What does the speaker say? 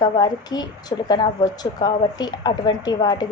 వారికి చులకన అవ్వచ్చు. కాబట్టి అటువంటి వాటి.